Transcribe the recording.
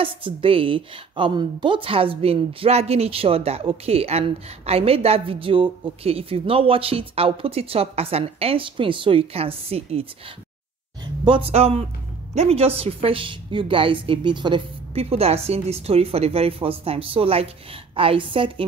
Yesterday, both has been dragging each other, okay, and I made that video, okay. If you've not watched it, I'll put it up as an end screen so you can see it. But let me just refresh you guys a bit for the people that are seeing this story for the very first time. So like I said in